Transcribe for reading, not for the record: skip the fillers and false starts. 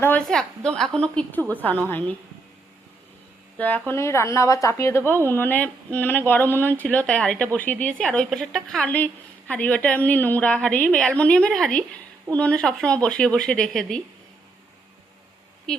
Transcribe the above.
হয়েছে একদম, এখনও কিচ্ছু গোছানো হয়নি। তো এখনই রান্না আবার চাপিয়ে দেবো। উনুনে মানে গরম উনুন ছিল তাই হাঁড়িটা বসিয়ে দিয়েছি। আর ওই পাশেরটা খালি হাঁড়ি, ওটা এমনি নোংরা হাঁড়ি, অ্যালুমিনিয়ামের হাঁড়ি, উনুনে সবসময় বসিয়ে বসিয়ে রেখে দিই। কি।